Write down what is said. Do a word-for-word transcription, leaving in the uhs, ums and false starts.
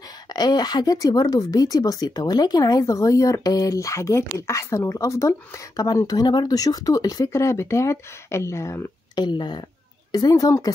آه، حاجاتي برضو في بيتي بسيطة، ولكن عايزة أغير آه، الحاجات الأحسن والأفضل. طبعا انتوا هنا برضو شفتوا الفكرة بتاعت ال ال زي نظام.